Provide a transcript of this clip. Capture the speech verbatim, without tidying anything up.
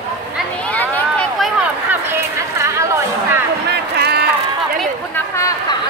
อันนี้อันนี้เค้กกล้วยหอมทำเองนะคะ อร่อยค่ะ ขอบคุณมากค่ะ ของมีคุณภาพค่ะ